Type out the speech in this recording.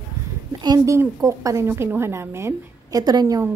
Ending, Coke pa rin yung kinuha namin. Ito rin yung